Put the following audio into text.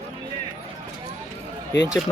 ఏం చెప్పిన?